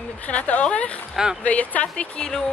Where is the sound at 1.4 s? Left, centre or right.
Left.